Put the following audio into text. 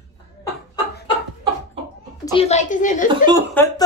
Do you like this? What the?